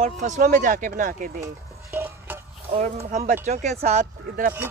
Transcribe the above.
और फसलों में जाके बना के दें। और हम बच्चों के साथ इधर अपनी।